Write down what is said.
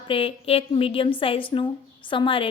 આપણે એક મીડિયમ સાઇઝનું સમારેલું.